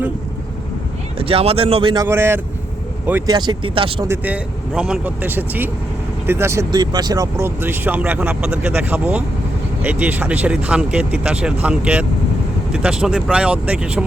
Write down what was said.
যে আমাদের নবীনগরের ঐতিহাসিক তিতাস নদীতে ভ্রমণ করতে এসেছি। তিতাসের দুই পাশের অপরূপ দৃশ্য আমরা এখন আপনাদেরকে দেখাবো। এই যে সারি সারি ধানক্ষেত, তিতাসের ধানক্ষেত, তিতাস নদীর প্রায় অর্ধেক।